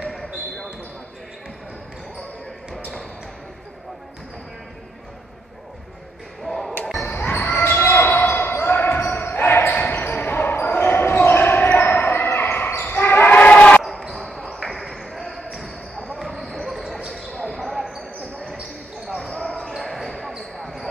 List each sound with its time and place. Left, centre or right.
0.1 s basketball bounce: centre
6.4 s basketball bounce: centre
7.1 s basketball bounce: left
7.5 s basketball bounce: left
7.9 s basketball bounce: left
8.2 s basketball bounce: left
13.8 s basketball bounce: centre
16.6 s basketball bounce: centre
17.1 s basketball bounce: left
17.6 s basketball bounce: centre
19.2 s basketball bounce: centre
19.8 s basketball bounce: centre